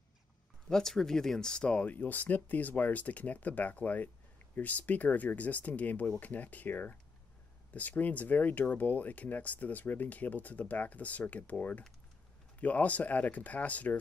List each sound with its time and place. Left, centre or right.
0.7 s speech: centre
1.7 s speech: left